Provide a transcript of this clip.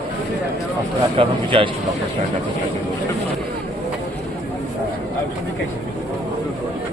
A tam widziałeś chyba też jaka to.